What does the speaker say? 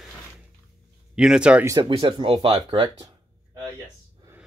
Units are, we said from 05, correct? Yes.